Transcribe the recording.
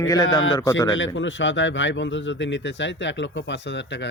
সিঙ্গেলের দাম দর কত রাখবেন? সিঙ্গেলে কোনো সদায় ভাই বন্ধু যদি নিতে চায় তো 1,05,000 টাকা।